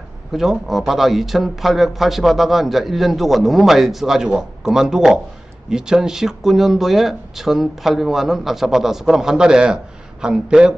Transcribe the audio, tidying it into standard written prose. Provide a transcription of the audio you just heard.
그죠? 바닥 2880 하다가 이제 1년 두고 너무 많이 써가지고 그만두고 2019년도에 1,800만 원 낙찰 받아서 그럼 한 달에 한